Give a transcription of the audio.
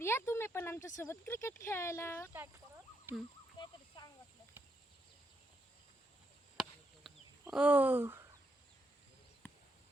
या तुम्ही पण आमच्यासोबत क्रिकेट खेळायला. स्टार्ट करा. काहीतरी सांग वाटलं. ओ.